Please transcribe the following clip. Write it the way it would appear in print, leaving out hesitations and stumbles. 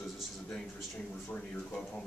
Says this is a dangerous team, referring to your club home.